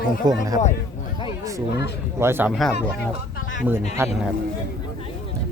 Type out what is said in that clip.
โค้งๆนะครับ สูง135บวกนะครับ10,000นะครับ